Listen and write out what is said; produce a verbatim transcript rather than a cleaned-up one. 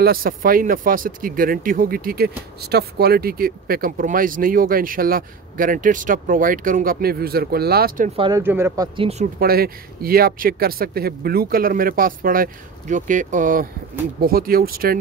सफाई नफासत की गारंटी होगी, ठीक है। स्टफ़ क्वालिटी के पे कंप्रोमाइज़ नहीं होगा इंशाल्लाह, guaranteed stuff provide करूंगा अपने व्यूज़र को। Last and final जो मेरे पास तीन सूट पड़े हैं ये आप चेक कर सकते हैं। ब्लू कलर मेरे पास पड़ा है जो कि बहुत ही आउटस्टैंडिंग।